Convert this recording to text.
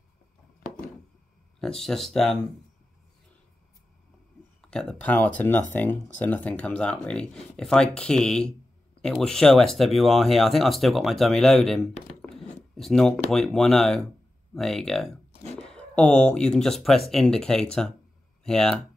Let's just get the power to nothing, so nothing comes out really. If I key, it will show SWR here. I think I've still got my dummy load in. It's 0.10. There you go. Or you can just press indicator here.